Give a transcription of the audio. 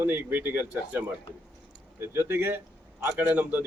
ಈಗ ಮೀಟಿಂಗಲ್ಲಿ ಚರ್ಚೆ ಮಾಡ್ತೀವಿ. ಜೊತೆಗೆ ಆ ಕಡೆ ನಮ್ದೊಂದು.